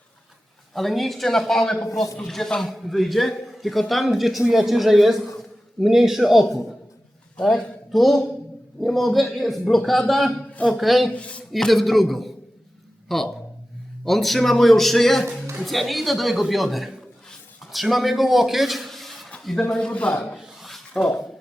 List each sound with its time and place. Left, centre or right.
0.7 s a man's voice: centre
11.1 s speech: centre
11.5 s a man's voice: centre
13.1 s a sound: centre
14.0 s a man's voice: centre
19.7 s speech: centre
20.3 s a sound: centre
20.9 s speech: centre